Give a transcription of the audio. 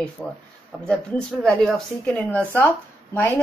4. அப்போ the principal value of secant inverse of minus.